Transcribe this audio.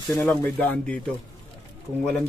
Ito na lang may daan dito. Kung walang